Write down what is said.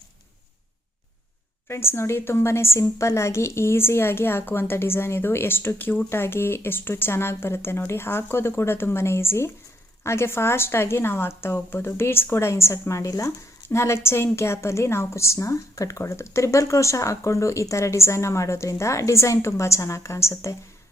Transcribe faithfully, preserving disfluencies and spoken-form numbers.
Friends ನೋಡಿ, ತುಂಬಾ ಸಿಂಪಲ್ಲಾಗಿ ಈಸಿಯಾಗಿ ಹಾಕುವಂಥ ಡಿಸೈನ್ ಇದು. ಎಷ್ಟು ಕ್ಯೂಟಾಗಿ ಎಷ್ಟು ಚೆನ್ನಾಗಿ ಬರುತ್ತೆ ನೋಡಿ. ಹಾಕೋದು ಕೂಡ ತುಂಬಾ ಈಸಿ, ಹಾಗೆ ಫಾಸ್ಟಾಗಿ ನಾವು ಹಾಕ್ತಾ ಹೋಗ್ಬೋದು. ಬೀಡ್ಸ್ ಕೂಡ ಇನ್ಸರ್ಟ್ ಮಾಡಿಲ್ಲ. ನಾಲ್ಕು ಚೈನ್ ಗ್ಯಾಪಲ್ಲಿ ನಾವು ಕುಚ್ಚನ್ನ ಕಟ್ಕೊಳ್ಳೋದು. ತ್ರಿಬಲ್ ಕ್ರೋಶ ಹಾಕ್ಕೊಂಡು ಈ ಥರ ಡಿಸೈನ್ನ ಮಾಡೋದ್ರಿಂದ ಡಿಸೈನ್ ತುಂಬ ಚೆನ್ನಾಗಿ ಕಾಣಿಸುತ್ತೆ.